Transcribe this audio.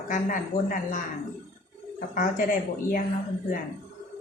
กันด้านบนด้านล่าง กระเป๋าจะได้บ่เอียงเนาะเพื่อนๆ